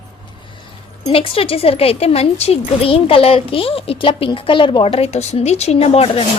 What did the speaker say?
Next వచ్చేసరికి అయితే మంచి గ్రీన్ కలర్కి ఇట్లా pink colour border అయితే వస్తుంది, చిన్న బార్డర్ అనమాట.